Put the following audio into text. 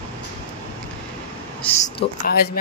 तो आज मैं।